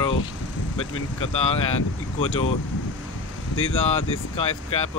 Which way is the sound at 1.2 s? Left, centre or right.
Centre.